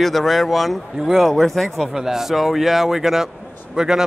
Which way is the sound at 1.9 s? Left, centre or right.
Centre.